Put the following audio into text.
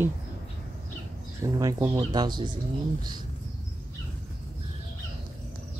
Se não vai incomodar os vizinhos.